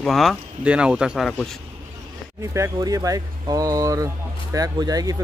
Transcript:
वहाँ देना होता है सारा कुछ। अपनी पैक हो रही है बाइक और पैक हो जाएगी फिर।